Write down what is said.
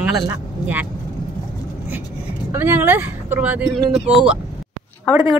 ഞങ്ങളല്ല, ഞാൻ. അപ്പം ഞങ്ങൾ കുറുവാദ്വീപിൽ നിന്ന് പോവുക. അവിടെ.